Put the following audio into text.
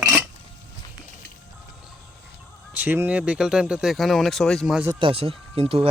ছিপ নিয়ে বিকেল টাইমটাতে এখানে অনেক সবাই মাছ ধরতে আসে, কিন্তু।